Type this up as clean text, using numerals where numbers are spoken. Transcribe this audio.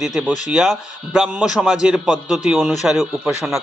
বসিয়া ব্রাহ্ম সমাজের পদ্ধতি অনুসারে উপাসনা।